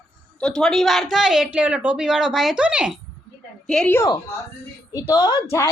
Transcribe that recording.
તો થોડી વાર થઈ એટલે ઓલો ટોપીવાળો ભાઈ હતો ને ફેરિયો, એ તો જાય.